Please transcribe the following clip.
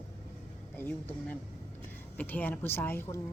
ไปอยู่ตรงนั้น ไปแทนผู้ชายคน